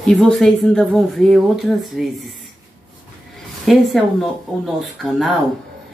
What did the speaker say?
E vocês ainda vão ver outras vezes. Esse é o nosso canal.